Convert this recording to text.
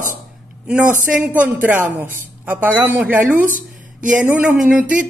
Nos encontramos. Apagamos la luz y en unos minutitos.